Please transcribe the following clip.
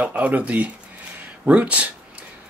Out of the roots.